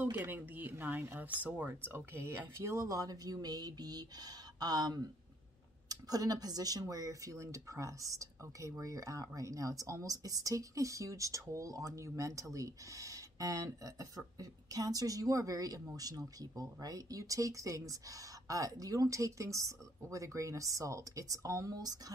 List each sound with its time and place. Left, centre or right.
0.0 s speech: right
1.9 s speech: right